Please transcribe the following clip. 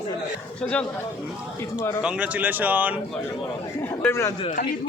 Sajal, Eid Mubarak. Congratulation.